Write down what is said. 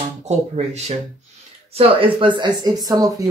Corporation. So it was as if some of you